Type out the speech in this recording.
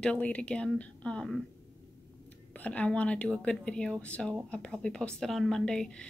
Delayed again, but I want to do a good video, so I'll probably post it on Monday.